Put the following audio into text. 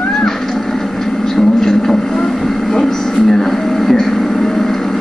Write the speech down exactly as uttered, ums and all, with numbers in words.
Slow and gentle. Oops. Yeah. Here.